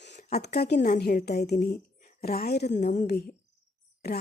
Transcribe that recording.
ಅದಕ್ಕಾಗಿ ನಾನು ಹೇಳ್ತಾ ಇದ್ದೀನಿ, ರಾಯರನ್ನ ನಂಬಿ.